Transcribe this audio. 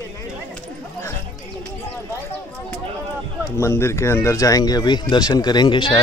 तो मंदिर के अंदर जाएंगे, अभी दर्शन करेंगे शायद।